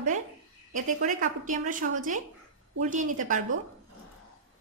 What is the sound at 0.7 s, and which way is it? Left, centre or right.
A woman's voice, right.